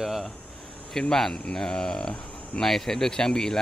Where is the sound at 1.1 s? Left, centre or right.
Centre.